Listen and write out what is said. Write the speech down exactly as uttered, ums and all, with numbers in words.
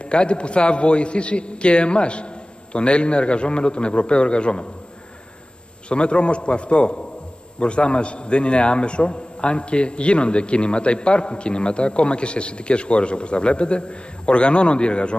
Κάτι που θα βοηθήσει και εμάς, τον Έλληνα εργαζόμενο, τον Ευρωπαίο εργαζόμενο. Στο μέτρο όμως που αυτό μπροστά μας δεν είναι άμεσο, αν και γίνονται κινήματα, υπάρχουν κινήματα, ακόμα και σε ασιατικές χώρες όπως τα βλέπετε, οργανώνονται οι εργαζόμενοι.